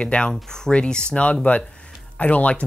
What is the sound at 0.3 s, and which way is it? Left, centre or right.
Speech, centre.